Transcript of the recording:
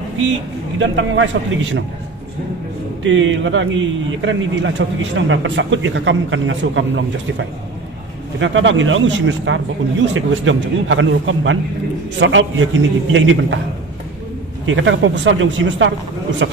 Ki don tang lai saw tylli ki shnong. Te lada ngi ïakren ïa ki lai saw tylli ki shnong ba pynsahkut ïa ka kam kan nga sngew kam long justify. Te nangta da ngi la ong u Chief Minister ba un use ïa ka wisdom jong u ha kano rukom ban sort out ïa kine bynta. Te kata ka proposal jong u Chief Minister u sa.